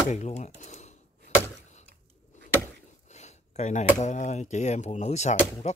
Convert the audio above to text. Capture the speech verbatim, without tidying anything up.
kỳ luôn á. Cây này có chị em phụ nữ xài cũng rất.